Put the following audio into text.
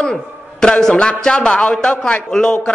ត្រូវសម្លាប់ចោល បើឲ្យទៅខ្លាចលោក។